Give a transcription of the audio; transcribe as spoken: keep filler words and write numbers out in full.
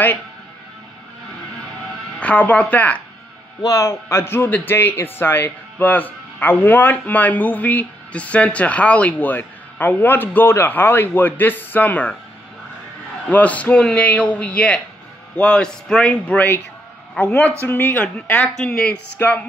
Right? How about that? Well, I drew the date inside, but I want my movie to send to Hollywood. I want to go to Hollywood this summer. Well, school ain't over yet. Well, it's spring break. I want to meet an actor named Scott.